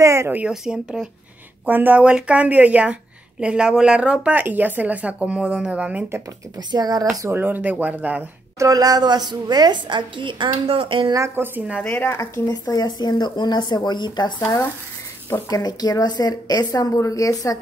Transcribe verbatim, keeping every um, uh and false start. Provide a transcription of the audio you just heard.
Pero yo siempre cuando hago el cambio ya les lavo la ropa y ya se las acomodo nuevamente porque pues se agarra su olor de guardado. Otro lado, a su vez, aquí ando en la cocinadera. Aquí me estoy haciendo una cebollita asada porque me quiero hacer esa hamburguesa.